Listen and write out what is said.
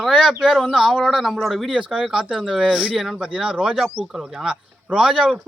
நிறைய பேர் வந்து அவங்களோட நம்மளோட வீடியோஸ்க்காக காத்து அந்த வீடியோ என்னன்னு பார்த்தீங்கன்னா ரோஜா பூக்கள். ஓகேங்களா? ரோஜா.